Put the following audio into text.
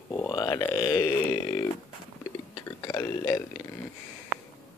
What up, Victor 11.